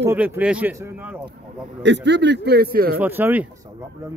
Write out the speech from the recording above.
Public place. It's public place here. It's what, sorry?